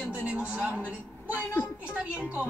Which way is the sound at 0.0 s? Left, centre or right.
Centre.